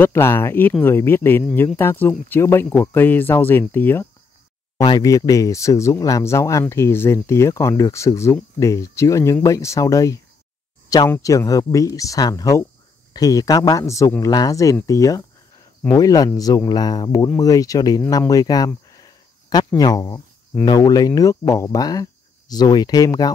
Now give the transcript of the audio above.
Rất là ít người biết đến những tác dụng chữa bệnh của cây rau dền tía. Ngoài việc để sử dụng làm rau ăn thì dền tía còn được sử dụng để chữa những bệnh sau đây. Trong trường hợp bị sản hậu thì các bạn dùng lá dền tía, mỗi lần dùng là 40 cho đến 50 gram, cắt nhỏ, nấu lấy nước bỏ bã, rồi thêm gạo.